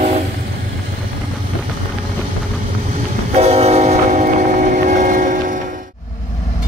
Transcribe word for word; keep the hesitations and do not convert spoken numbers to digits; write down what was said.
(no speech)